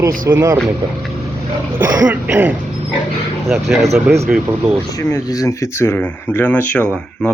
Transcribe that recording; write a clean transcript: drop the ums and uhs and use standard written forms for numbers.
Свинарника. Так, я забрызгаю и продолжу. Чем я дезинфицирую? Для начала.